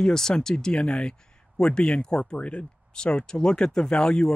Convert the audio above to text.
Teosinte DNA would be incorporated. So to look at the value